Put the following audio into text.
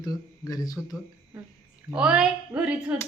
घरीच होतो. ओय, घरीच होत.